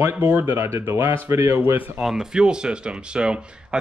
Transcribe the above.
Whiteboard that I did the last video with on the fuel system. So I